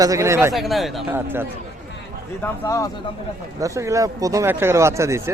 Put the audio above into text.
বেচা কিনা ভাই? আচ্ছা আচ্ছা। দর্শক, এগুলা প্রথম একটা করে বাচ্চা দিয়েছে।